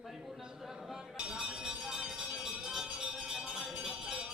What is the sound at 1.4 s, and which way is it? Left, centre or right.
Music, centre.